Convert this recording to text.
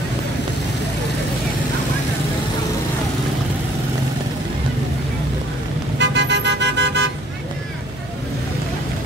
(no speech)